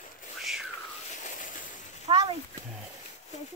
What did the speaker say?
Polly.